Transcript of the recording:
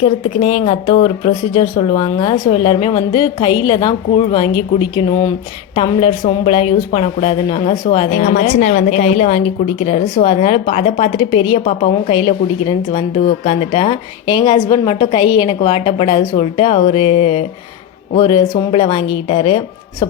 குடிக்கிறதுக்குனே எங்கள் அத்தை ஒரு ப்ரொசீஜர் சொல்லுவாங்க. ஸோ எல்லாருமே வந்து கையில் தான் கூழ் வாங்கி குடிக்கணும், டம்ளர் சொம்புலாம் யூஸ் பண்ணக்கூடாதுன்னுவாங்க. ஸோ அதை எங்கள் மச்சினர் வந்து கையில் வாங்கி குடிக்கிறாரு. ஸோ அதனால் அதை பார்த்துட்டு பெரிய பாப்பாவும் கையில் குடிக்கிறேன்னு வந்து உட்காந்துட்டேன். எங்கள் ஹஸ்பண்ட் மட்டும் கை எனக்கு வாட்டப்படாது சொல்லிட்டு அவர் ஒரு சொம்பில் வாங்கிக்கிட்டாரு. ஸோ.